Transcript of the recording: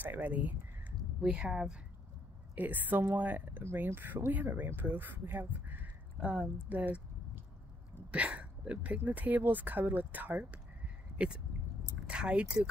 Ready. We have it somewhat rainproof. We have it rainproof. We have the picnic table is covered with tarp. It's tied to a